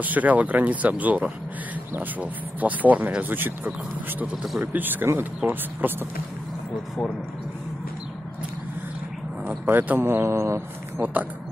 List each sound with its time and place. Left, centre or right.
0.0 s speech: right
4.4 s speech: centre
4.7 s speech: right
9.7 s speech: right
10.2 s speech: right